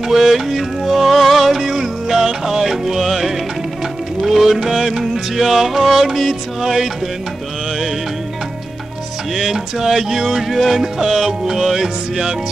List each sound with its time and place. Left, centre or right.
0.1 s music: centre
9.3 s music: centre
10.5 s music: centre
10.8 s music: centre